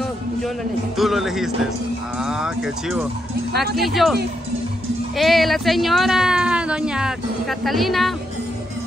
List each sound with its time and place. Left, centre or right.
0.9 s speech: centre